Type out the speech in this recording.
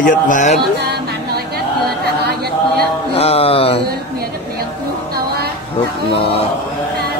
យឹតមែន បានណយកាត់ជឿថាឲ្យយឹតគ្នា អឺ គ្នាក៏ព្រៀងគូទៅ រូបណ។